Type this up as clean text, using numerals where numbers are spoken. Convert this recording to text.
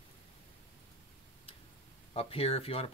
Up here, if you want to